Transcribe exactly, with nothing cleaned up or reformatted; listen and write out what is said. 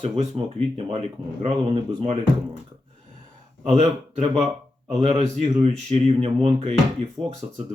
восьмого квітня Малік Монк. Грали вони без Маліка Монка. Але треба, але розігруючи рівня Монка і Фокса, це.